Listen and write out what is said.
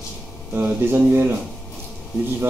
Des annuels, les Viva.